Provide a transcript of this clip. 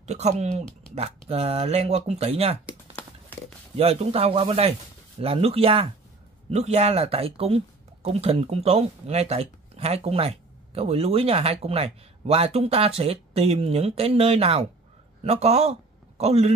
Chứ không đặt len qua cung Tỵ nha. Rồi chúng ta qua bên đây là nước gia. Nước gia là tại cung cung Thìn, cung Tốn, ngay tại hai cung này. Các vị lưu ý nha, hai cung này. Và chúng ta sẽ tìm những cái nơi nào nó có linh.